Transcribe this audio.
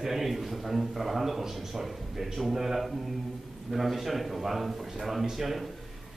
Año incluso están trabajando con sensores. De hecho, una de las misiones que van, porque se llaman misiones,